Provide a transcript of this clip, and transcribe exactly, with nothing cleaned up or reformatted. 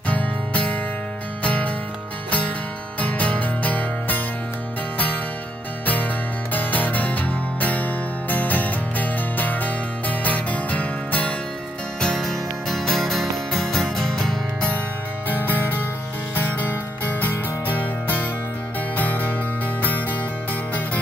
(no speech)